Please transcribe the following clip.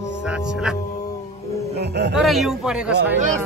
तर हिउँ परेको छैन।